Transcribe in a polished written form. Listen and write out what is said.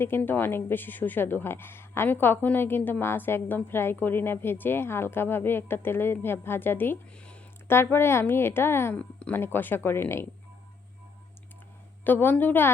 কিন্তু অনেক বেশি সুস্বাদু হয়। আমি কখনোই কিন্তু মাছ একদম ফ্রাই করি না, ভেজে হালকাভাবে একটা তেলে ভাজা দিই, তারপরে আমি এটা মানে কষা করে নেই। তো বন্ধুরা,